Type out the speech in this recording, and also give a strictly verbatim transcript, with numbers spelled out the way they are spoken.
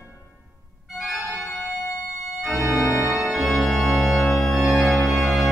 (no speech)